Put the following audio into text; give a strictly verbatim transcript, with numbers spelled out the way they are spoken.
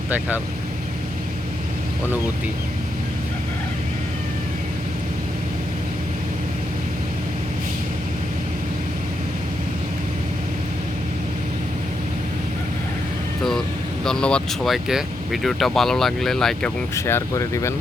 দেখার অনুভূতি। তো ধন্যবাদ সবাইকে। ভিডিওটা ভালো লাগলে লাইক এবং শেয়ার করে দিবেন।